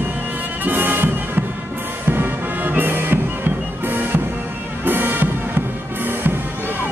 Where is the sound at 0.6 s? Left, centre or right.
Right.